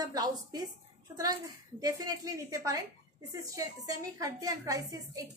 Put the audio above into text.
Blouse piece, সুতরাং definitely নিতে পারেন। This is semi khaddi and price is 80।